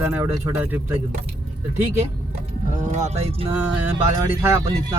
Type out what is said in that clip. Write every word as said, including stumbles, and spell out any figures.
एवढ्या छोट्या ट्रिपचा घेऊन. तर ठीक आहे, अं, आता इथनं बालेवाडीत आहे आपण, इथनं.